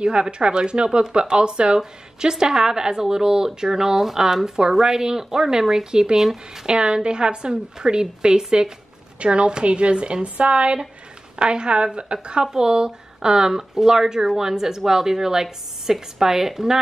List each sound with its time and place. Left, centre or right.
0.0 s a woman's voice: right; by 6.6 s centre
6.6 s a woman's voice: right
9.2 s a woman's voice: right
10.2 s a woman's voice: right
12.4 s a woman's voice: right